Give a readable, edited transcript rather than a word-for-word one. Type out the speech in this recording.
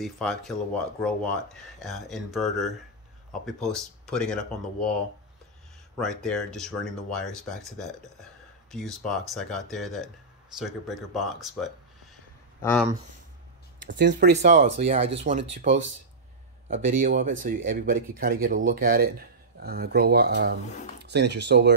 The 5 kilowatt Growatt inverter. I'll be putting it up on the wall right there and just running the wires back to that fuse box I got there, that circuit breaker box. But it seems pretty solid. So yeah, I just wanted to post a video of it so everybody could kind of get a look at it. Growatt, Signature Solar.